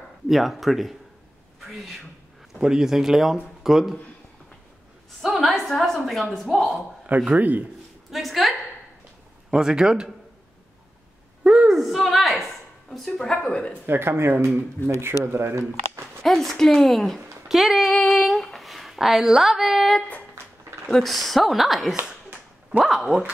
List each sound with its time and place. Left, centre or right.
0.3 s a woman's voice: centre
2.6 s a woman's voice: centre
5.2 s a woman's voice: centre
7.3 s a man's voice: right
8.1 s a woman's voice: centre
9.5 s speech: centre
11.7 s a sound: centre
12.9 s a woman's voice: centre
13.4 s speech: centre
13.8 s speech: right
16.2 s a woman's voice: centre
17.9 s female singing: centre
18.2 s a sound: centre
20.9 s a woman's voice: centre